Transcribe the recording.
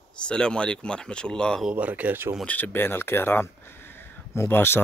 السلام عليكم ورحمة الله وبركاته متتبعينا الكرام، مباشرة.